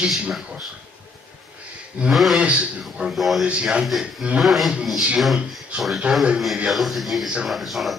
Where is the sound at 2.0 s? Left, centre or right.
Centre.